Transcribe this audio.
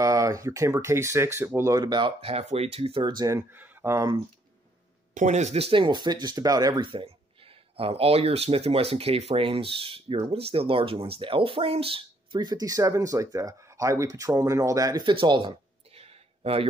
Your Kimber K6, it will load about halfway, two-thirds in. Point is, this thing will fit just about everything. All your Smith & Wesson K-frames, your, what is the larger ones? The L-frames? 357s, like the Highway Patrolman and all that. It fits all of them. Your